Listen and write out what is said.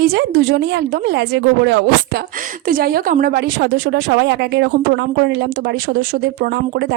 এই যে দুজনেই একদম ল্যাজে গোবরে অবস্থা। তো যাই হোক, আমরা বাড়ির সদস্যরা সবাই এক একে এরকম প্রণাম করে নিলাম। তো বাড়ির সদস্যদের প্রণাম করে।